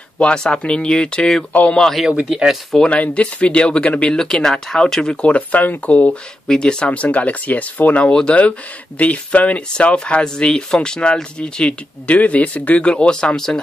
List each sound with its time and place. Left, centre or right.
0.2 s speech: centre
1.8 s speech: centre
2.2 s speech: centre
2.8 s speech: centre
4.1 s speech: centre
6.4 s speech: centre
8.1 s speech: centre
8.4 s speech: left